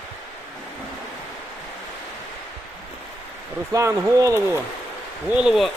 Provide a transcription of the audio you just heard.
Руслан, голову. Голову.